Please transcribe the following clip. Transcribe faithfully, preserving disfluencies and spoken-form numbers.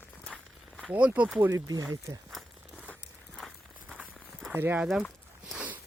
Вон по полю бігайте. Рядом.